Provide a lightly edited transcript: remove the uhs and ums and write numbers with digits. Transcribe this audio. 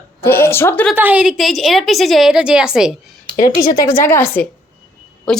তো এই শব্দটা তা এই দিক থেকে, এই যে এটার পিছে যে এটা যে আছে, এটার পিছে তো একটা জায়গা আছে। ওই।